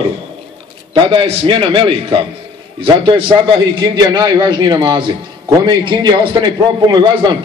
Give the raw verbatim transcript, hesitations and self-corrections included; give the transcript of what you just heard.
Tada je smjena meleka. I zato je sabah i ikindija najvažniji namazi. Kome ikindija ostane, propao mu je vazdan.